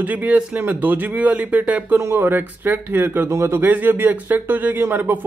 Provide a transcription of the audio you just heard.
GB है, इसलिए मैं 2 GB वाली पे टैप करूंगा और एक्सट्रैक्ट here कर दूंगा। तो गाइस ये अभी एक्सट्रैक्ट हो जाएगी, हमारे पास।